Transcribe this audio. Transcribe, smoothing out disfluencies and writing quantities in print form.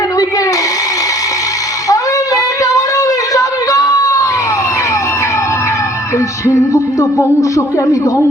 দিকে। আমি মেয়েটা বড় বিষাক্ত। ওই সেনগুপ্ত বংশকে আমি ধ্বংস।